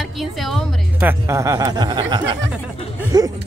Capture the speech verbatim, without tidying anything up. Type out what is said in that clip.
quince hombres.